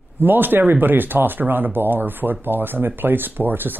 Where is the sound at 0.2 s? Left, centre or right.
Right.